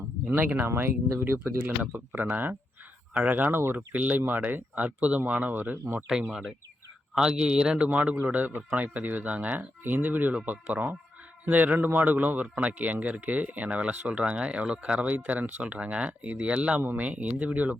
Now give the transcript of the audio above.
இன்றைக்கி நாம் இந்த வீடியோ பதிவில் என்ன பார்க்க போகிறோன்னா, அழகான ஒரு பிள்ளை மாடு, அற்புதமான ஒரு மொட்டை மாடு ஆகிய இரண்டு மாடுகளோட விற்பனை பதிவு தாங்க இந்த வீடியோவில் பார்க்க போகிறோம். இந்த இரண்டு மாடுகளும் விற்பனைக்கு எங்கே இருக்குது, என்ன விலை சொல்கிறாங்க, எவ்வளோ கறவை தரேன்னு சொல்கிறாங்க, இது எல்லாமுமே இந்த வீடியோவில்.